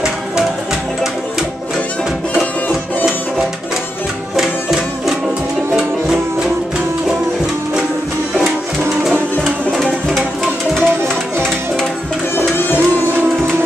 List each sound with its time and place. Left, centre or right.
4.4 s music: centre
5.8 s music: centre
9.4 s music: centre
12.5 s music: left